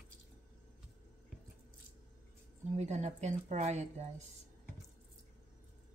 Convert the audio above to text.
And we're gonna pan fry it, guys.